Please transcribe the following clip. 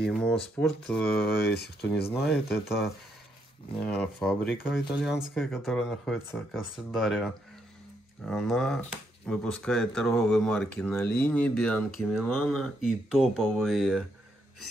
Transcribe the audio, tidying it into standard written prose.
И Mosport, если кто не знает, это фабрика итальянская, которая находится в Кастельдарио. Она выпускает торговые марки Nalini, Bianchi Milano и топовые.